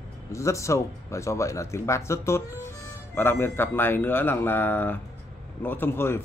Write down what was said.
rất sâu, và do vậy là tiếng bass rất tốt. Và đặc biệt cặp này nữa là lỗ thông hơi.